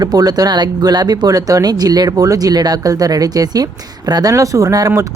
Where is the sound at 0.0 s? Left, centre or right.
Right.